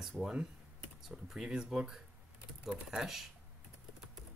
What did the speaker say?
1, so the previous block, dot hash.